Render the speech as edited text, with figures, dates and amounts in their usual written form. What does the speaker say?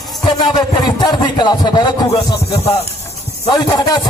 کہ نہ وے تیری چڑھدی کلا سدا رکھو گا ستگر۔ لو جی، تہاڈا۔